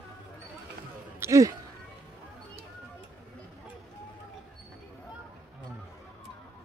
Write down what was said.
Ih.